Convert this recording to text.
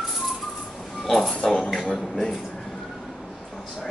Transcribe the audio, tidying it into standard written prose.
Oh, that one hung work with me. Oh, sorry.